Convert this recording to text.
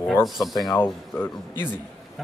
Or something easy.